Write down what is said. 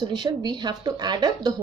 Solution, we have to add up the